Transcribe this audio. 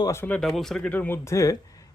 আসলে ডাবল সার্কিটের মধ্যে।